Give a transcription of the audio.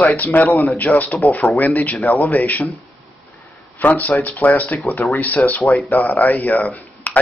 Sight's metal and adjustable for windage and elevation. Front sight's plastic with a recessed white dot. I